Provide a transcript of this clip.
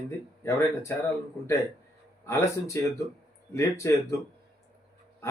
ఎవరైనా చేరాలనుకుంటే ఆలస్యం చేయొద్దు, లేట్ చేయొద్దు.